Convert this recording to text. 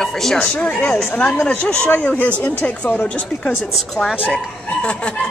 For sure. He sure is. And I'm going to just show you his intake photo just because it's classic.